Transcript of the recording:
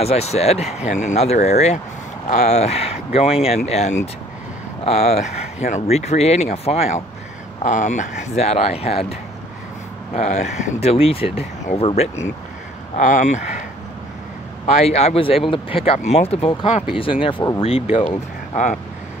As I said, in another area, going and recreating a file that I had deleted, overwritten, I was able to pick up multiple copies and therefore rebuild.